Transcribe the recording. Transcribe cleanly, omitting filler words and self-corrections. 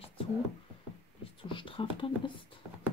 Nicht zu straff dann ist.